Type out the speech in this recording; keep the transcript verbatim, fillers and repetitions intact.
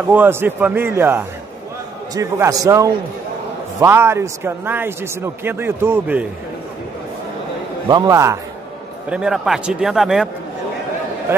Alagoas e família. Divulgação, vários canais de sinuquinha do YouTube. Vamos lá. Primeira partida em andamento.